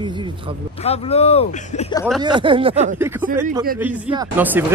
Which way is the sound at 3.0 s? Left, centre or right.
Centre.